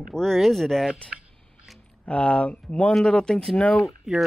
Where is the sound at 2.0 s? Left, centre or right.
Left.